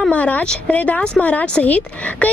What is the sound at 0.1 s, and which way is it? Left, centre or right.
Speech, left.